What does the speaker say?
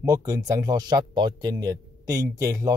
Muab kwv ntxeev hlo sab tod ces niam tij nce hlo.